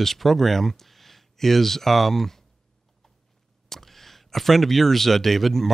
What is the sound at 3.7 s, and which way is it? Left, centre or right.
Speech, centre.